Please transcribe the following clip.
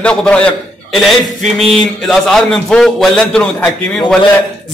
ناخد رأيك، العيب في مين؟ الأسعار من فوق ولا انتوا اللي متحكمين ولا؟